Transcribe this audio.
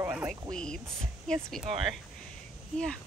Growing like weeds. Yes, we are. Yeah.